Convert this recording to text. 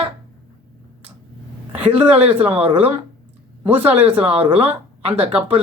ஹில்ர் அலைஹிஸ்ஸலாம் அவர்களும் மூசா அலைஹிஸ்ஸலாம் அவர்களும் அந்த கப்பல்.